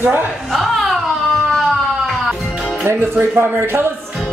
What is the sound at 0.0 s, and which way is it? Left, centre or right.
Speech, right.